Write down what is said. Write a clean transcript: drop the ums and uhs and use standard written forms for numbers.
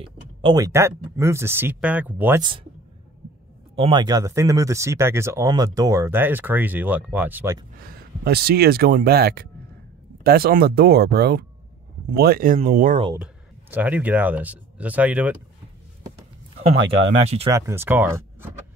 Oh wait, that moves the seat back? What? Oh my god, the thing that moved the seat back is on the door. That is crazy. Look, watch. Like, my seat is going back. That's on the door, bro. What in the world? So how do you get out of this? Is this how you do it? Oh my god, I'm actually trapped in this car.